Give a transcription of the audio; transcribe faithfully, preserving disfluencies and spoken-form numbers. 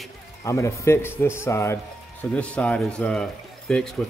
I'm gonna fix this side. So this side is uh, fixed with